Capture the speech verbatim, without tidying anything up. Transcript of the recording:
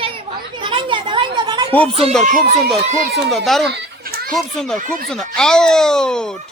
খুব সুন্দর, খুব সুন্দর, খুব সুন্দর, দারুণ, খুব সুন্দর, খুব সুন্দর, আউট।